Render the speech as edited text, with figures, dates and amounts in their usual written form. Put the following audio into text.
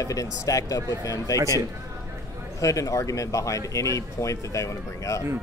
Evidence stacked up with them, they can put an argument behind any point that they want to bring up.